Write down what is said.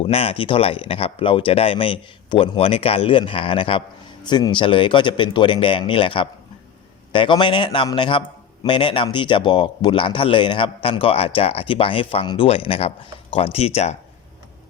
หน้าที่เท่าไหร่นะครับ เราจะได้ไม่ปวดหัวในการเลื่อนหานะครับ ซึ่งเฉลยก็จะเป็นตัวแดงๆนี่แหละครับ แต่ก็ไม่แนะนำนะครับ ไม่แนะนำที่จะบอกบุตรหลานท่านเลยนะครับ ท่านก็อาจจะอธิบายให้ฟังด้วยนะครับ ก่อนที่จะ